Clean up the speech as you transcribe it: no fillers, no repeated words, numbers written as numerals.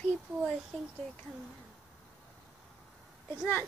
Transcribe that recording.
People, I think they're coming out. It's not.